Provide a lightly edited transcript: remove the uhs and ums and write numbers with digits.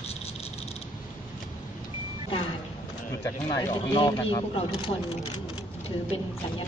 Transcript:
การ จุดจากข้างในออกข้างนอกนะครับ ที่พวกเราทุกคน ถือเป็นสัญ